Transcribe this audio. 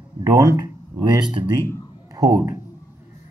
Don't waste the food.